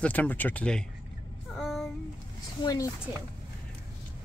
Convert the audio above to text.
The temperature today? 22.